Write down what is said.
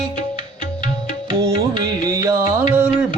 பூவிழியாளருள்.